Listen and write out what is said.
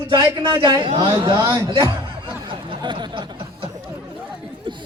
જાય કે ના જાય? જાય જાય. અલ્યા.